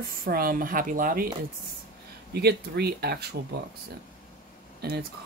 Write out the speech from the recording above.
From Hobby Lobby. You get 3 actual books, and it's